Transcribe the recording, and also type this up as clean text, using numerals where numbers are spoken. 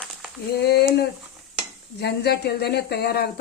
ಏನು ಜಂಜಟ್ ಇಲ್ದೇ ತಯಾರಾಗ್ತಾ.